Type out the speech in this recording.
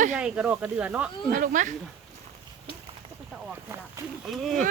ใหญ่กระดอกกระเดือเนาะ มาลูกมา ก็จะออกแค่ละ